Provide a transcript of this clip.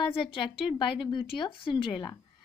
Was attracted by the beauty of Cinderella.